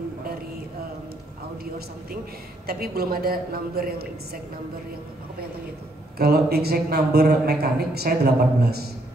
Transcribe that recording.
Dari Audi or something, tapi belum ada number yang exact number yang aku pengen tahu itu. Kalau exact number mekanik saya 18.